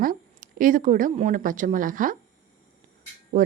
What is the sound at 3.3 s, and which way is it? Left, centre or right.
Speech, right.